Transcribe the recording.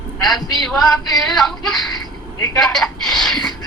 Happy birthday.